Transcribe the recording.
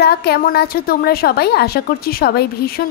কেমন আছো তোমরা সবাই? আশা করছি সবাই ভীষণ।